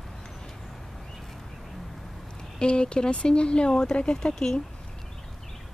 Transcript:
Quiero enseñarle otra que está aquí.